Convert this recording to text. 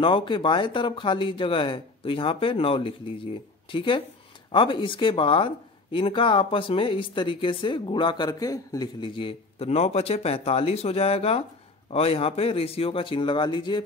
9 के बाएं तरफ खाली जगह है तो यहाँ पे 9 लिख लीजिए। ठीक है, अब इसके बाद इनका आपस में इस तरीके से गुणा करके लिख लीजिए। तो 9 पचे 45 हो जाएगा और यहाँ पे रेशियो का चिन्ह लगा लीजिए।